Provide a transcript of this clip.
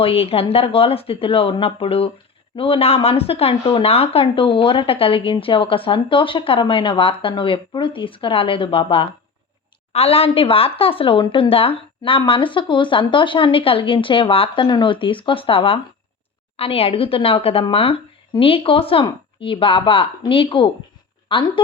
ఈ గందరగోళ స్థితిలో ఉన్నప్పుడు నువ్వు నా మనసుకంటూ నాకంటూ ఊరట కలిగించే ఒక సంతోషకరమైన వార్త నువ్వు ఎప్పుడూ తీసుకురాలేదు బాబా. అలాంటి వార్త అసలు ఉంటుందా? నా మనసుకు సంతోషాన్ని కలిగించే వార్తను నువ్వు తీసుకొస్తావా అని అడుగుతున్నావు కదమ్మా. నీ కోసం ఈ బాబా నీకు అంతు.